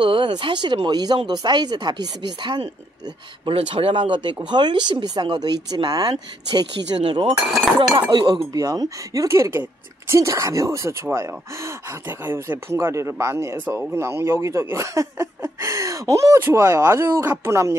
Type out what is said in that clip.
사실은 뭐 이 정도 사이즈 다 비슷비슷한, 물론 저렴한 것도 있고 훨씬 비싼 것도 있지만 제 기준으로. 그러나 어이구 어이구 미안. 이렇게 진짜 가벼워서 좋아요. 아, 내가 요새 분갈이를 많이 해서 그냥 여기저기 어머 좋아요. 아주 가뿐합니다.